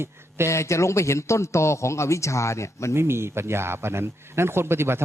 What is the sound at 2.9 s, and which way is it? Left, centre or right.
A man's voice, right.